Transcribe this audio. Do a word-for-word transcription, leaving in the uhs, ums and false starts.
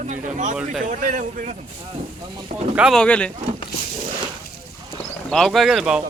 Medium gold आहे. का भाव गेले? भाव काय गेले भाव?